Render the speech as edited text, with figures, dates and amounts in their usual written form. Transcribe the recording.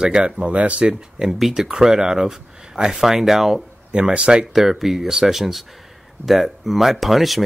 I got molested and beat the crud out of. I find out in my psych therapy sessions that my punishment